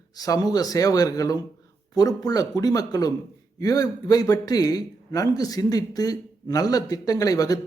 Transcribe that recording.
சமூக சேவகர்களும் பொறுப்புள்ள குடிமக்களும் இவை பற்றி நன்கு சிந்தித்து நல்ல திட்டங்களை வகுத்து.